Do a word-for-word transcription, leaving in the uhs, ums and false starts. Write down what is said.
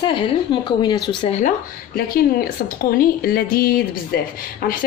سهل، مكوناته سهلة، لكن صدقوني لذيذ بزاف. غنحتاج.